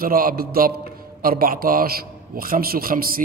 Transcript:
القراءة بالضبط 14 و55.